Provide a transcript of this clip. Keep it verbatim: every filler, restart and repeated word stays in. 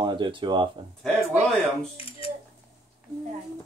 Want to do it too often. Ted Williams.